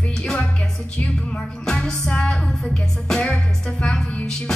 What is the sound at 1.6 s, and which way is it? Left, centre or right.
Music, centre.